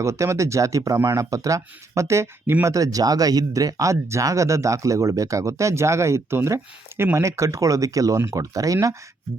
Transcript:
ಮತ್ತು ಜಾತಿ ಪ್ರಮಾಣ ಪತ್ರ, ಮತ್ತು ನಿಮ್ಮ ಹತ್ರ ಜಾಗ ಇದ್ದರೆ ಆ ಜಾಗದ ದಾಖಲೆಗಳು ಬೇಕಾಗುತ್ತೆ. ಆ ಜಾಗ ಇತ್ತು ಅಂದರೆ ಈ ಮನೆ ಕಟ್ಕೊಳ್ಳೋದಕ್ಕೆ ಲೋನ್ ಕೊಡ್ತಾರೆ. ಇನ್ನು.